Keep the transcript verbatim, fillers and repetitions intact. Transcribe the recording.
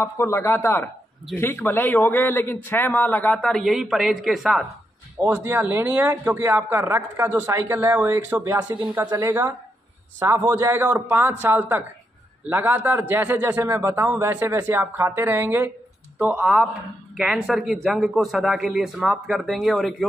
आपको लगातार ठीक भले ही हो गए, लेकिन छः माह लगातार यही परहेज के साथ औषधियाँ लेनी है, क्योंकि आपका रक्त का जो साइकिल है वो एक सौ बयासी दिन का चलेगा, साफ हो जाएगा। और पाँच साल तक लगातार जैसे जैसे मैं बताऊं वैसे वैसे आप खाते रहेंगे तो आप कैंसर की जंग को सदा के लिए समाप्त कर देंगे और एक।